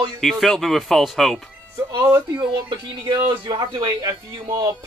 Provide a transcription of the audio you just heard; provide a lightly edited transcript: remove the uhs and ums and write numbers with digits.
He filled me with false hope. So all those people who want Bikini Girls, you have to wait a few more.